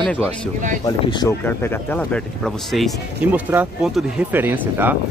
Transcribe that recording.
Negócio. Olha que show, quero pegar a tela aberta aqui pra vocês e mostrar ponto de referência, tá?